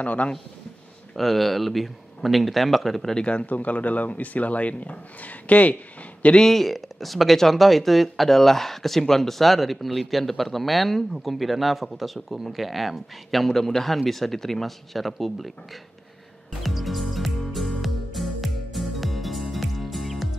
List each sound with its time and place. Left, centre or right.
0.0 s speech: left
1.1 s speech: centre
3.2 s speech: left
3.4 s speech: left
6.4 s speech: centre
16.6 s music: centre